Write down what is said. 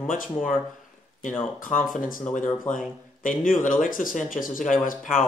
Much more, confidence in the way they were playing. They knew that Alexis Sanchez is a guy who has power.